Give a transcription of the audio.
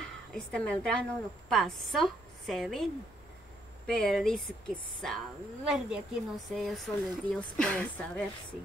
Este Medrano lo pasó, se vino. Pero dice que saber de aquí no sé, solo Dios puede saber si.